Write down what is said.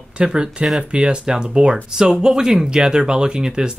10 FPS down the board. So what we can gather by looking at this